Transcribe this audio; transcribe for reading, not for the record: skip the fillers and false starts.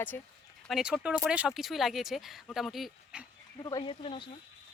আছে, মানে ছোট্টর ওপরে সব কিছুই লাগিয়েছে মোটামুটি। দুটো ইয়ে তুলে নাও শোনা।